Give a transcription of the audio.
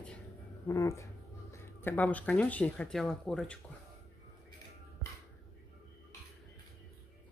Вот. Хотя бабушка не очень хотела курочку.